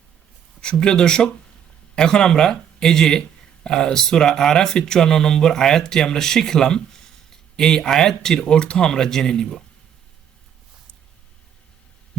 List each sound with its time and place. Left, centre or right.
0.6 s speech: left